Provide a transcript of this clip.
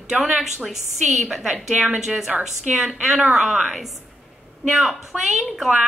Don't actually see, but that damages our skin and our eyes. Now, plain glass.